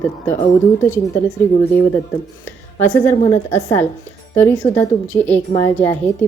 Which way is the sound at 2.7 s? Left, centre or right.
Left.